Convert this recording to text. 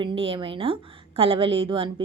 పిండి ఏమైనా కలవలేదు.